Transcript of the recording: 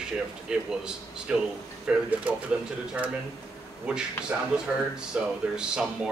Shift, it was still fairly difficult for them to determine which sound was heard, so there's some more.